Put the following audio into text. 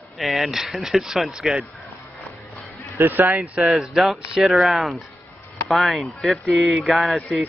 And this one's good. The sign says, don't shit around. Fine, 50 Ghana.